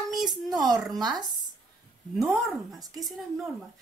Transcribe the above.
Mis normas, normas, ¿qué serán normas?